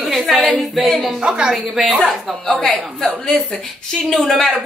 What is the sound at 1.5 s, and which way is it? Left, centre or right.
Speech, centre.